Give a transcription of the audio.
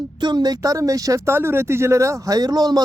Tüm nektarin ve şeftali üreticilere hayırlı olması.